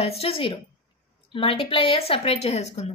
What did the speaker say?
To 0. Multiply చేసి separate చేసేసుకుందాం.